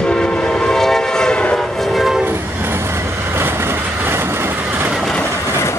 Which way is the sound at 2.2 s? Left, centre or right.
Right.